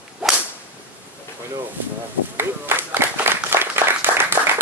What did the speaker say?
Bueno.